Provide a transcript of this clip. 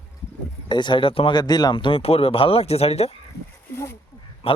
এই শাড়িটা তোমাকে দিলাম, তুমি পরবে। ভালো লাগছে শাড়িটা? ভালো।